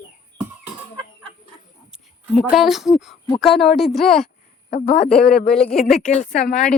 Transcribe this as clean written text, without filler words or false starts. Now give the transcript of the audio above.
ಮುಖ ಮುಖ ನೋಡಿದ್ರೆ ಅಬ್ಬಾ ದೇವ್ರೆ, ಬೆಳಿಗ್ಗೆಯಿಂದ ಕೆಲಸ ಮಾಡಿ.